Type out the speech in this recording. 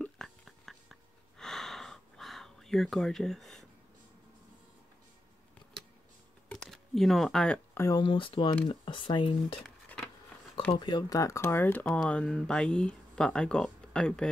Wow, you're gorgeous. You know, I almost won a signed copy of that card on Buyee, but I got outbid.